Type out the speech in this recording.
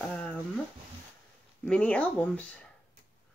mini albums.